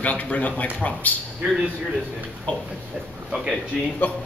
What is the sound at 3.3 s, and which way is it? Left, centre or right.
Speech, centre.